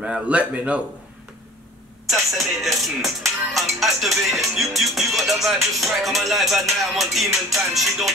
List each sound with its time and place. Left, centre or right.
0.0 s a man's voice: centre
2.0 s music: centre